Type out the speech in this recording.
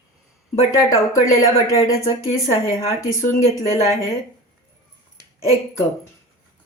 बटाटा, उकडलेल्या बटाट्याचा किस आहे हा, किसून घेतलेला आहे 1 कप.